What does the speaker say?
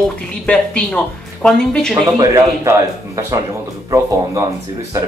Libertino, quando invece nei libri... Poi in realtà è un personaggio molto più profondo, anzi lui sarebbe